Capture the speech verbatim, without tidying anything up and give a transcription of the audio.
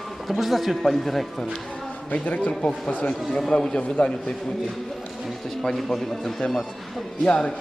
To może zacznij od pani dyrektor. Pani dyrektor Pasłęku, która brała udział w wydaniu tej płyty. Może coś pani powie na ten temat. Jarek.